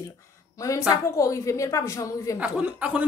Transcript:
Mwen menm sa poko rive m e l pap janm rive m tou. A konnen.